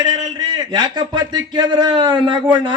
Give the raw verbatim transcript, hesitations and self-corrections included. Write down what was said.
ಮಾಡ್ಯಾರಲ್ರಿ. ಯಾಕಪ್ಪ ತಿಕ್ಕಿದ್ರ ನಾಗವಣ್ಣ?